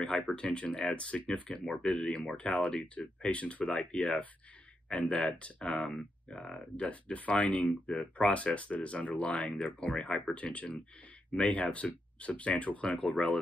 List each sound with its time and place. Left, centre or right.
0.0 s speech: left
6.8 s speech: left